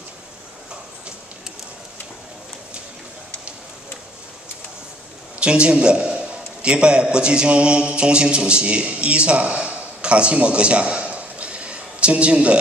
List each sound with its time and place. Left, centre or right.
5.4 s a man's voice: centre